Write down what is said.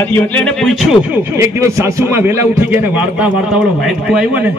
એટલે એને પૂછ્યું, એક દિવસ સાસુમાં વેલા ઉઠી ગયા ને વાર્તા વાર્તા ઓલો વાટકો આવ્યો ને.